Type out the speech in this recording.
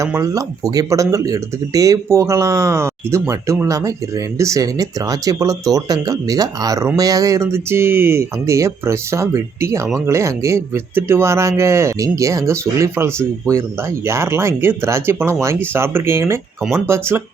இடமெல்லாம் புகைப்படங்கள் எடுத்துக்கிட்டே போகலாம். இது மட்டும் இல்லாமல் ரெண்டு சைடுமே திராட்சை பழ தோட்டங்கள் மிக அருமையாக இருந்துச்சு. அங்கேயே ஃப்ரெஷ்ஷாக வெட்டி அவங்களே அங்கேயே வித்துட்டு வராங்க. நீங்கள் அங்கே சுருளி ஃபால்ஸுக்கு போயிருந்தா யாரெல்லாம் இங்கே திராட்சை பழம் வாங்கி சாப்பிட்ருக்கீங்கன்னு கமெண்ட் பாக்ஸில்.